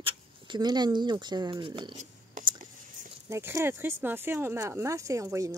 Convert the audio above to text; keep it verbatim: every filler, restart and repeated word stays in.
que Mélanie, donc la, la créatrice, m'a fait, m'a, m'a fait envoyer.